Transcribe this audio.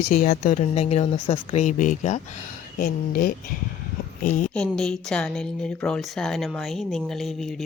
ചെയ്യാത്തവരുണ്ടെങ്കിൽ ഒന്ന് സബ്സ്ക്രൈബ് ചെയ്യുക. എന്റെ ഈ ചാനലിനൊരു പ്രോത്സാഹനമായി നിങ്ങൾ ഈ വീഡിയോ.